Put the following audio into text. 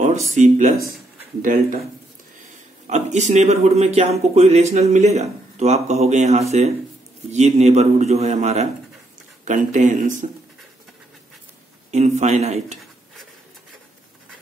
और c plus delta. अब इस नेबरहुड में क्या हमको कोई रेशनल मिलेगा? तो आप कहोगे यहां से ये नेबरहुड जो है हमारा कंटेन्स इनफाइनाइट।